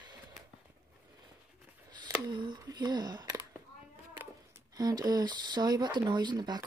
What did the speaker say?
So, yeah. And, sorry about the noise in the background.